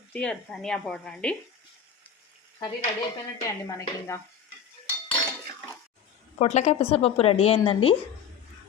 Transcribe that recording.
కొద్దిగా ధనియా పౌడర్ అండి. Curry ready అయిపోయినట్టే అండి మనకి. ఇంకా పొట్లకాయ పెసరపప్పు రెడీ అయిందండి.